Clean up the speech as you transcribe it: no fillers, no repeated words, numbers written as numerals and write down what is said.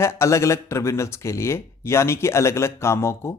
है अलग अलग ट्रिब्यूनल्स के लिए, यानी कि अलग अलग कामों को।